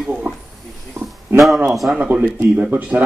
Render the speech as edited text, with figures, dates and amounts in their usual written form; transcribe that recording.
No, no, no, saranno collettive, poi ci sarà.